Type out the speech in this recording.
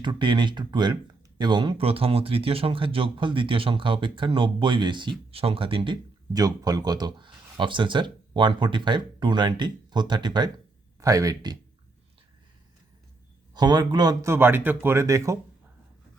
To 10:12 এবং প্রথম ও তৃতীয় সংখ্যার যোগফল দ্বিতীয় সংখ্যা অপেক্ষা 90 বেশি, সংখ্যা তিনটির যোগফল কত? Option sir 145, 290, 435, 580। হোমওয়ার্কগুলো অন্তত বাড়িতে করে দেখো।